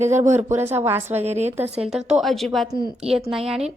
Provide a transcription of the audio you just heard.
जर भरपूर असा वास वगैरे येत असेल तर तो अजिबात येत नाही आणि.